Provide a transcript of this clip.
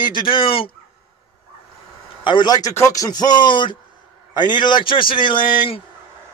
Need to do. I would like to cook some food. I need electricity, Ling.